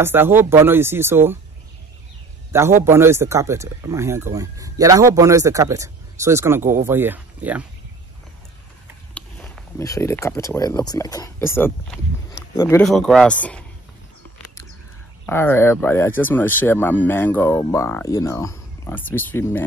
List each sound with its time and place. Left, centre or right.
0.0 s speech: centre
2.5 s speech: centre
9.1 s speech: centre
15.2 s speech: centre